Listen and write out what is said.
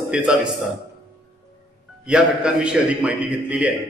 सत्तेचा विस्तार या घटकांविषयी अधिक माहिती घेतलेली आहे.